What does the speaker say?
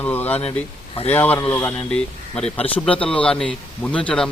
కానివ్వండి, పర్యావరణంలో కానివ్వండి, మరి పరిశుభ్రతలో కానీ ముందుంచడం.